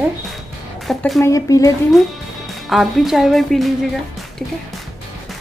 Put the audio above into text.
तब तक मैं ये पी लेती हूँ, आप भी चाय वाय पी लीजिएगा, ठीक है।